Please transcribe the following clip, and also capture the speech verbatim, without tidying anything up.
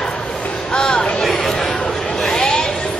二。